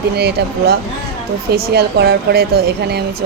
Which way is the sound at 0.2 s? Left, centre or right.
Right.